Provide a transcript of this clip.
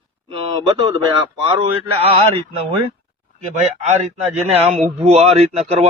બતાવો તો ભાઈ, આ પારો એટલે આ રીતના હોય કે ભાઈ આ રીતના જેને આમ ઊભું આ રીતના કરવા.